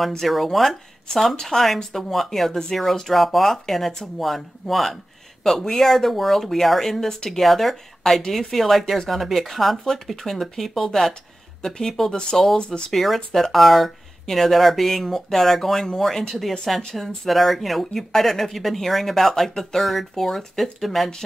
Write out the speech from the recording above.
1, 0, 1. Sometimes the one, you know, the zeros drop off and it's a 1, 1. But we are the world. We are in this together. I do feel like there's going to be a conflict between the people, the souls, the spirits that are, you know, that are going more into the ascensions, that are, you know, I don't know if you've been hearing about like the third, fourth, fifth dimension.